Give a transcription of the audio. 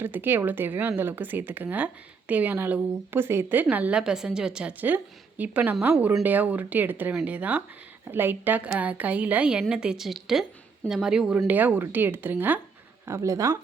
எவ்வளோ தேவையோ அந்தளவுக்கு சேர்த்துக்குங்க. தேவையான அளவு உப்பு சேர்த்து நல்லா பிசைஞ்சு வச்சாச்சு. இப்போ நம்ம உருண்டையாக உருட்டி எடுத்துட வேண்டியதான். லைட்டாக கையில் எண்ணெய் தேய்ச்சிட்டு இந்த மாதிரி உருண்டையாக உருட்டி எடுத்துருங்க. அவ்வளோதான்.